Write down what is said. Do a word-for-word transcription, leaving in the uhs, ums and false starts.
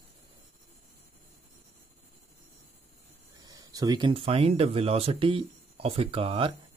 So we can find the velocity of a car.